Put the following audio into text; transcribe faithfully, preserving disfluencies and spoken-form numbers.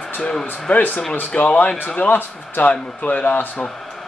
Two. It's a very similar scoreline to the last time we played Arsenal.